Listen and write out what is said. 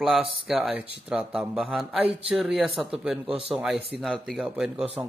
Plus kah, iCitra tambahan, iCeria 1.0, iSinar 3.0.